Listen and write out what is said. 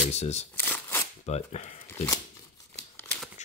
But did.